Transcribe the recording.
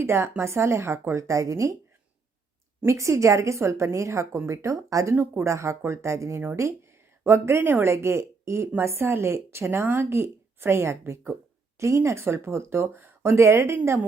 ಮಸಾಲೆ ಹಾಕ್ಕೊಳ್ತಾ ಇದ್ದೀನಿ. ಮಿಕ್ಸಿ ಜಾರ್ಗೆ ಸ್ವಲ್ಪ ನೀರು ಹಾಕ್ಕೊಂಡ್ಬಿಟ್ಟು ಅದನ್ನು ಕೂಡ ಹಾಕ್ಕೊಳ್ತಾ ಇದ್ದೀನಿ ನೋಡಿ. ಒಗ್ಗರಣೆ ಒಳಗೆ ಈ ಮಸಾಲೆ ಚೆನ್ನಾಗಿ ಫ್ರೈ ಆಗಬೇಕು. ಕ್ಲೀನಾಗಿ ಸ್ವಲ್ಪ ಹೊತ್ತು ಒಂದು 2ರಿಂದ